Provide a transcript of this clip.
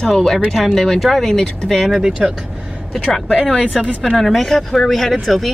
So every time they went driving, they took the van or they took the truck. But anyway, Sophie's putting on her makeup. Where are we headed, Sophie?